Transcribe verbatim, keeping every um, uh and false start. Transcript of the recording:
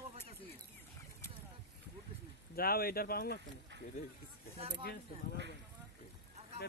যাও, এটার পাউন লাগতো না। এটা গেছে।